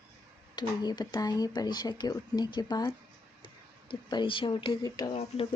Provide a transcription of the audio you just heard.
तो ये बताएंगे परीशा के उठने के बाद, जब परीशा उठेगी तब आप लोग।